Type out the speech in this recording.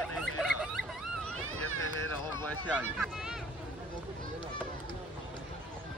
天黑黑的，会不会下雨？